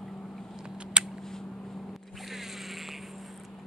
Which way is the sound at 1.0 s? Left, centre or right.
Right.